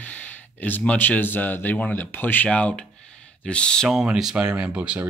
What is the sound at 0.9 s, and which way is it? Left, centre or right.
Speech, left.